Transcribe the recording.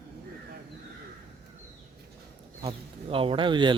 അത് അവിടെ ഇല്ല.